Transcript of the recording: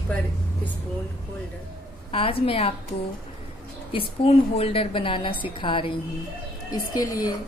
पर spoon holder. आज मैं आपको स्पून होल्डर बनाना सिखा रही हूँ। इसके लिए